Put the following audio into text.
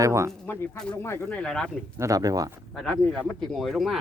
ได้พ่อ มันสิพังลงมาอยู่ในระดับนี้ ระดับใดพ่อ ระดับนี้แหละมันสิโงยลงมา